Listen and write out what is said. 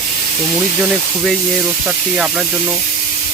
তো মুড়ির জন্য খুবই এই রোস্টারটি আপনার জন্য।